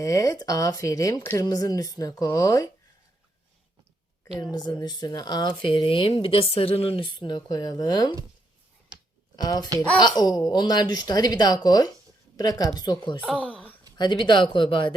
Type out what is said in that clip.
Evet, aferin. Kırmızının üstüne koy. Kırmızının üstüne, aferin. Bir de sarının üstüne koyalım. Aferin. Aa, oo, onlar düştü. Hadi bir daha koy. Bırak abi, o koysun. Hadi bir daha koy Bade.